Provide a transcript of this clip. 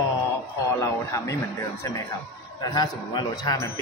พอเราทำไม่เหมือนเดิมใช่ไหมครับแต่ถ้าสมมติว่ารสชาติมัน